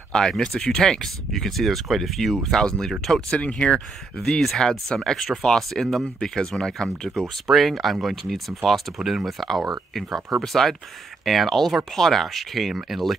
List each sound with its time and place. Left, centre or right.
0.1 s speech: centre
3.3 s speech: centre
4.2 s speech: centre
7.4 s speech: centre
10.4 s speech: centre